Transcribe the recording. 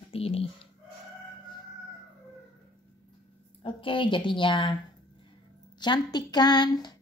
Seperti ini. Oke, jadinya cantik kan?